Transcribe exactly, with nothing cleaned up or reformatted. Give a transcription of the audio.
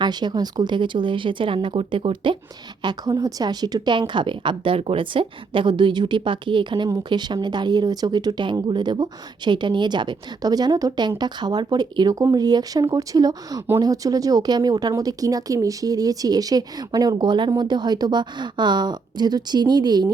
আরশি এখন স্কুল থেকে চলে এসেছে রান্না করতে করতে। এখন হচ্ছে আরশি একটু ট্যাং খাবে, আবদার করেছে। দেখো দুই ঝুঁটি পাখি এখানে মুখের সামনে দাঁড়িয়ে রয়েছে, ওকে একটু ট্যাং গুলে দেবো, সেইটা নিয়ে যাবে। তবে জানো তো ট্যাংটা খাওয়ার পরে এরকম রিয়াকশান করছিল, মনে হচ্ছিলো যে ওকে আমি ওটার মধ্যে কী না কি মিশিয়ে দিয়েছি। এসে মানে ওর গলার মধ্যে হয়তো বা যেহেতু চিনি দিইনি।